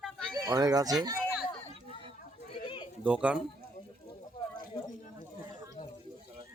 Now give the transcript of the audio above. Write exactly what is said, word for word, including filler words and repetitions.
অনেক আছে দোকান।